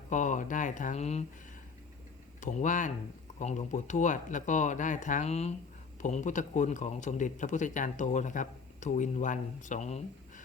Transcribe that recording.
ก็ได้ทั้ง ผงว่านของหลวงปู่ทวด แล้วก็ได้ทั้งผงพุทธคุณของสมเด็จพระพุทธจารย์โตนะครับ 2 in 1 2